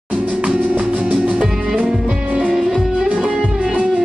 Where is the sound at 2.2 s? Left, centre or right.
Right.